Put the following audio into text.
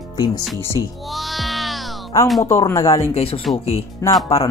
115cc. Wow! Ang motor na galing kay Suzuki na para